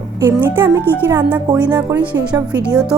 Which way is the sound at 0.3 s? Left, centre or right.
Centre.